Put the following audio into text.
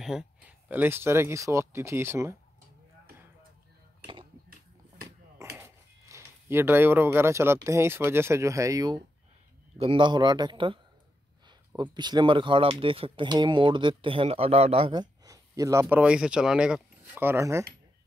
हैं। पहले इस तरह की सो आती थी इसमें। ये ड्राइवर वगैरह चलाते हैं, इस वजह से जो है यो गंदा हो रहा ट्रैक्टर। और पिछले मरखाड़ आप देख सकते हैं, ये मोड़ देते हैं अड़ा अड़ा के, ये लापरवाही से चलाने का कारण है।